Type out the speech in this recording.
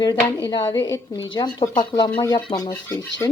Birden ilave etmeyeceğim. Topaklanma yapmaması için.